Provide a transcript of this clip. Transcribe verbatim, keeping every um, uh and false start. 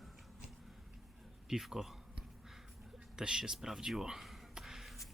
Piwko też się sprawdziło.